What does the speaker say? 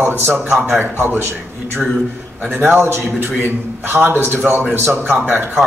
Called it subcompact publishing. He drew an analogy between Honda's development of subcompact